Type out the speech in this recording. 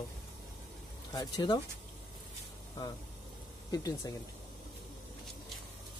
হ্যাঁ, ছেড়ে দাও। হ্যাঁ, 15 সেকেন্ড।